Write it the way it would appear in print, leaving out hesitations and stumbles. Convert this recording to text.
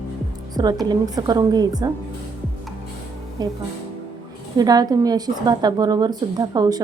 सुरुवातीला मिक्स करून घ्यायचं. हे पहा, ही डाळ तुम्ही अशीच भाताबरोबर सुद्धा खाऊ शकता.